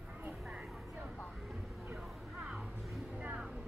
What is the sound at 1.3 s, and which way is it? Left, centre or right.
Music, centre.